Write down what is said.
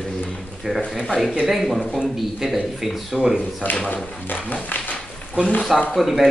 In considerazione parecchie, vengono condite dai difensori del sadomasochismo con un sacco di belle.